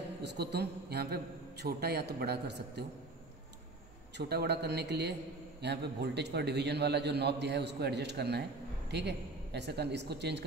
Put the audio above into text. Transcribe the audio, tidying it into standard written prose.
उसको तुम यहाँ पे छोटा या तो बड़ा कर सकते हो। छोटा बड़ा करने के लिए यहाँ पे वोल्टेज पर डिवीजन वाला जो नॉब दिया है उसको एडजस्ट करना है, ठीक है। ऐसा कर इसको चेंज।